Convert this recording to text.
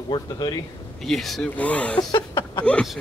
Worth the hoodie? Yes, it was. Yes,